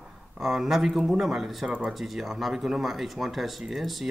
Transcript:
အာ Navi component မှာလည်းတစ်ချက်တော့တွားကြည့်ကြည့်အောင်။ Navi component မှာ h1 tag ရှိတယ်။